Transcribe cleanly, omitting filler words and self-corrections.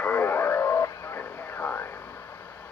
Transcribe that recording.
Any time.